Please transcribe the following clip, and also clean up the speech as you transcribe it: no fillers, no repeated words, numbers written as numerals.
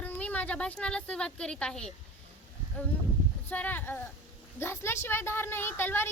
मी माझ्या भाषणाला सुरुवात करीत आहे. स्वरा घासल्याशिवाय धार नाही, तलवारी.